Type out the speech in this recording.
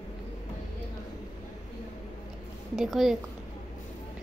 देखो देखो।